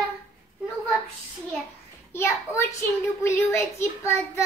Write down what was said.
Ну вообще, я очень люблю эти подарки.